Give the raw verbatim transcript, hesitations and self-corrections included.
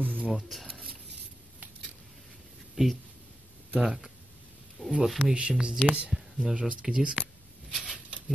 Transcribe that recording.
Вот. Итак, вот мы ищем здесь наш жесткий диск.